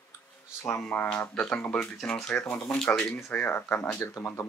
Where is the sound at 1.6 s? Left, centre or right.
Left.